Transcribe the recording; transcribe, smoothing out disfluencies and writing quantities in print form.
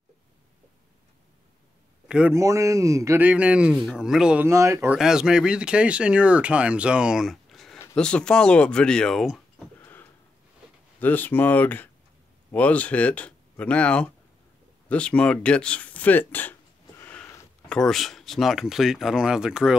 Good morning, good evening, or middle of the night, or as may be the case in your time zone. This is a follow-up video. This mug was hit, but now this mug gets fit. Of course, it's not complete. I don't have the grill.